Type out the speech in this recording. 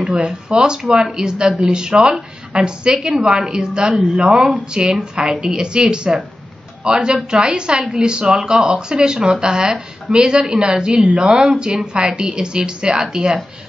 हुए। First one is the glycerol and second one is the long chain fatty acids. और जब triacyl glycerol का oxidation होता है, major energy long chain fatty acid से आती है।